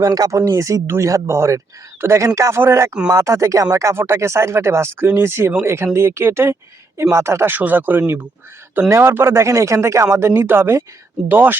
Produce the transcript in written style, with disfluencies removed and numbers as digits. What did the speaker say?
কাপড় নিয়েছি 2 হাত বহরের। তো দেখেন কাপড়ের এক মাথা থেকে আমরা কাপড়টাকে চার ফাটে ভাঁজ করে নিয়েছি এবং এখান দিয়ে কেটে এই মাথাটা সোজা করে নিব। তো নেওয়ার পরে দেখেন এখান থেকে আমাদের নিতে হবে 10।